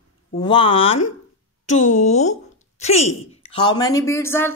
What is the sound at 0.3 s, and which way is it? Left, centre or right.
A woman's voice, centre.